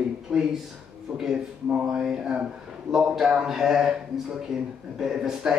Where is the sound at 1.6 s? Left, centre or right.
Right.